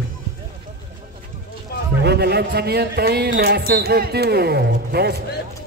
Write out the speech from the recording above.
Segundo lanzamiento y lo hace efectivo. Dos.